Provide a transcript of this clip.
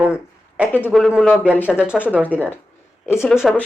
1 KG গোল্ডের মূল্য 42,610 দিনার। এই ছিল সর্বশেষ।